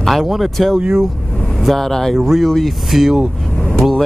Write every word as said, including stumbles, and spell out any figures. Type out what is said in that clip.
I want to tell you that I really feel blessed.